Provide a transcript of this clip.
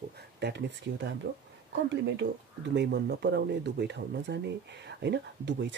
That means के हो त हाम्रो? कम्प्लिमेन्ट हो। दुवै मन नपराउने, दुवै ठाउँ नजाने, होइन, दुवै।